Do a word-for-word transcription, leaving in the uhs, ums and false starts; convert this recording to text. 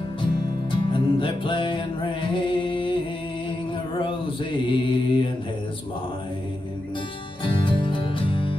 And they're playing Ring a Rosie in his mind.